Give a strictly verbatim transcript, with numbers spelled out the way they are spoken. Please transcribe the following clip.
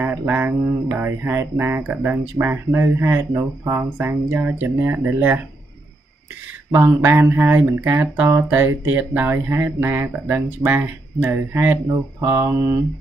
កើតឡើងដោយហេតុណាក៏ដឹងច្បាស់នៅហេតុនោះផង។ សង្យោជនៈដែលលះបង់បានហើយមិនកើតតទៅទៀតដោយហេតុណាក៏ដឹងច្បាស់នៅហេតុនោះផង។